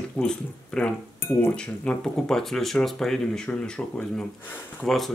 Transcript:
Вкусно, прям очень. Надо покупать. В следующий раз поедем, еще мешок возьмем. Квасу.